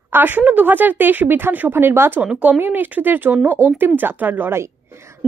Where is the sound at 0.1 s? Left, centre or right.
Right.